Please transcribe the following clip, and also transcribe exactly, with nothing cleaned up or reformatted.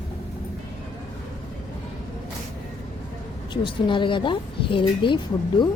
చూస్తున్నారు కదా, healthy food.